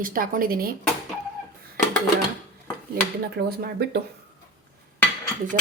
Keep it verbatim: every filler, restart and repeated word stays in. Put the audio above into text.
ಇಷ್ಟು ಹಾಕ್ಕೊಂಡಿದ್ದೀನಿ. ಈಗ ಲಿಡ್ಡನ್ನ ಕ್ಲೋಸ್ ಮಾಡಿಬಿಟ್ಟು. ವಿಸಲ್.